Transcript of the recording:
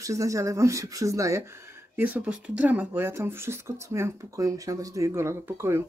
Przyznać, ale wam się przyznaję. Jest po prostu dramat, bo ja tam wszystko, co miałam w pokoju, musiałam dać do Jegora do pokoju.